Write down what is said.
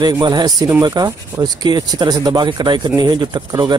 रेगमाल है 80 नंबर का, और इसकी अच्छी तरह से दबा के कटाई करनी है, जो टक्कर वगैरह।